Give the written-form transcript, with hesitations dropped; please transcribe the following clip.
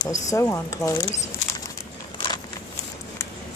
Those sew-on clothes.